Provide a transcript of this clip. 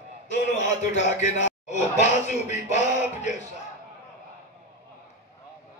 दोनों हाथ उठा के ना, वो बाजू भी बाप जैसा।